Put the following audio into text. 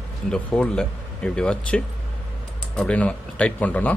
இந்த ஹோலில் இப்படி வச்சு அப்படியே நம்ம டைட் பண்ணிட்டோம்னா.